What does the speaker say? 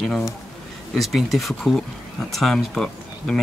It's been difficult at times, but the main